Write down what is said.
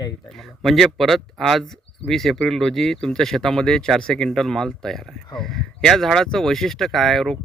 आहे मला. म्हणजे परत आज 20 एप्रिल रोजी तुमच्या शेतामध्ये 400 क्विंटल माल तयार आहे. हो. या झाडाचं वैशिष्ट्य काय आहे? रोग?